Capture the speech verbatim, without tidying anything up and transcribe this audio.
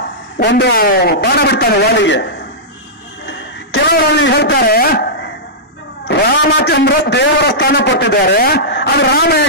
ಒಂದು ಬಾಣ ಬಿಡ್ತಾನೆ ವಾಲಿಗೆ. ಕೆಲವರಲ್ಲಿ ಹೇಳ್ತಾರೆ ರಾಮಚಂದ್ರ ದೇವರ ಸ್ಥಾನ ಕೊಟ್ಟಿದ್ದಾರೆ, ಅದು ರಾಮ.